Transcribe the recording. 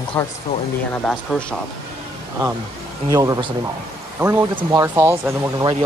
Clarksville, Indiana Bass Pro Shop, in the old River City Mall. And we're gonna look at some waterfalls, and then we're gonna ride the